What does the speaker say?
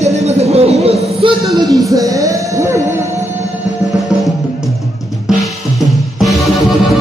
Tenemos el torito. Suéltalo, dice.